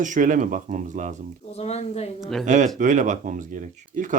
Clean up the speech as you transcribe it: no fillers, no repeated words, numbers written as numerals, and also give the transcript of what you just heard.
Şöyle mi bakmamız lazımdı? O zaman dayı. Evet, böyle bakmamız gerekiyor. İlk